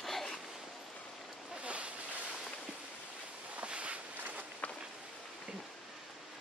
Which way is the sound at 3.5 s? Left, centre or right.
Right.